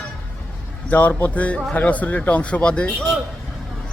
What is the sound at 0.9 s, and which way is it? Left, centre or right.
Speech, left.